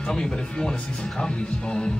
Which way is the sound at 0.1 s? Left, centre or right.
Centre.